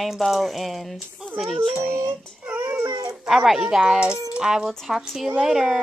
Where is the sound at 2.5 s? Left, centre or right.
Right.